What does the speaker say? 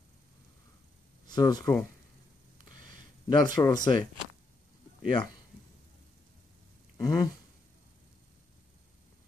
So it's cool. That's what I'll say. Yeah. Mm-hmm.